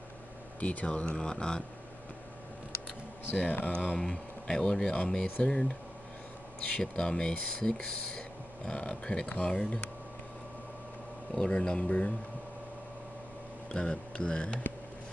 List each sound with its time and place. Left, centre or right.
0.6 s speech: left
1.1 s speech: centre
3.4 s speech: left
6.8 s speech: centre
11.3 s speech: centre
13.7 s speech: centre